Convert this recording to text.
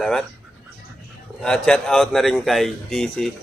Salamat. At shout out na rin kay DC.